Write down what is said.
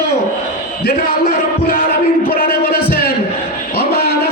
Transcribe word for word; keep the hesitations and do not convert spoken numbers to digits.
যেটা আল্লাহ রাব্বুল আলামিন কোরআনে বলেছেন, ওমা।